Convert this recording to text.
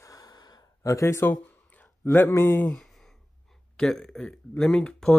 Okay, so let me pause.